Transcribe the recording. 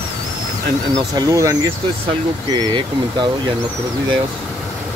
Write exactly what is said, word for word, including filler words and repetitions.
Nos saludan, y esto es algo que he comentado ya en otros videos.